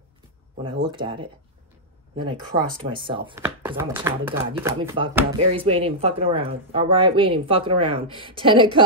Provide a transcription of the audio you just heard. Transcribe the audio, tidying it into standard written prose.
When I looked at it, and then I crossed myself because I'm a child of God. You got me fucked up. Aries, we ain't even fucking around. All right? We ain't even fucking around. 10 of Cups.